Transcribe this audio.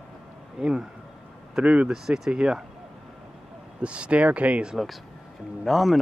In through the city here. The staircase looks phenomenal.